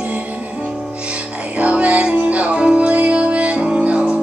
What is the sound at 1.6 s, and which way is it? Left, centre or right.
Music, right.